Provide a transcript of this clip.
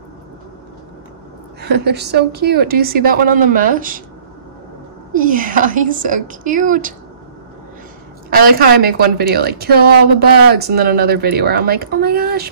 They're so cute. Do you see that one on the mesh? Yeah, he's so cute. I like how I make one video like kill all the bugs and then another video where I'm like, oh my gosh,